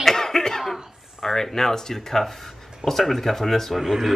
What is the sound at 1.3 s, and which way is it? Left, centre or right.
Speech, centre.